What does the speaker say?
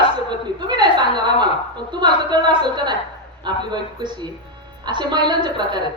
पत्नी तुम्ही नाही सांगणार आम्हाला, पण तुम्हाला तर कळलं असेल का नाही आपली बायको कशी आहे. असे महिलांचे प्रकार आहेत.